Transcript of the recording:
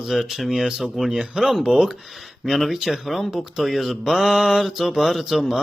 Czym jest ogólnie Chromebook. Mianowicie Chromebook to jest bardzo, bardzo